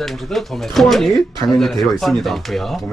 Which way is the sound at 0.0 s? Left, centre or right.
Centre.